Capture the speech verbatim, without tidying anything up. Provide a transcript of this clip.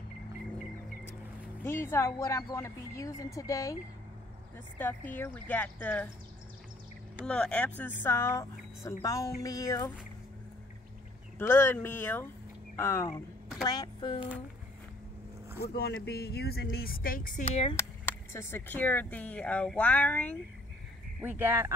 These are what I'm going to be using today. This stuff here, we got the little Epsom salt, some bone meal, blood meal, um, plant food. We're going to be using these stakes here to secure the uh, wiring. We got